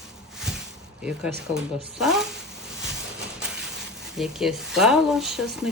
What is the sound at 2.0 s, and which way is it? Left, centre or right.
Speech, centre.